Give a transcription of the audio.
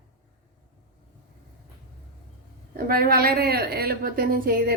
അപ്പോൾ വളരെ എളുപ്പത്തിന് ചെയ്ത്.